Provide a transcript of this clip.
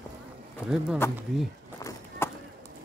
Trebali bi.